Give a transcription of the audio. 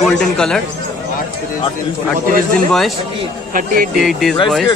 Golden colour, 38 দিন বয়স, 38 days বয়স।